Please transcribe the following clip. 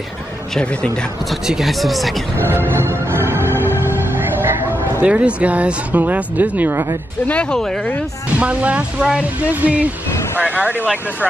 Shut everything down. I'll talk to you guys in a second. There it is, guys. My last Disney ride. Isn't that hilarious? My last ride at Disney. All right, I already like this ride.